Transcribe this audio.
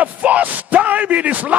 First time in his life.